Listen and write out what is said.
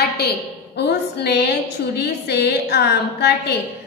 काटे। उसने छुरी से आम काटे।